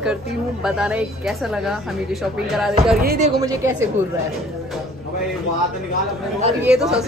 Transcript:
करती हूँ, बताना ये कैसा लगा। हम ये शॉपिंग करा देते हैं और ये देखो मुझे कैसे घूर रहा है। और ये तो सबसे।